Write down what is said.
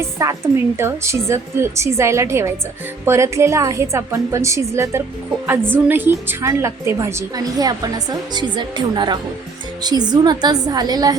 7 मिनटं शिजायला ठेवायचं. परतलेलं आहेच आपण, पण शिजलं तर खूप अजूनही छान लागते भाजी. आणि हे आपण असं शिजत ठेवणार आहोत. शिजून आता झालेलं आहे.